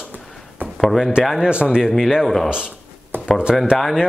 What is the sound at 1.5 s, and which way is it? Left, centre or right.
Speech, right.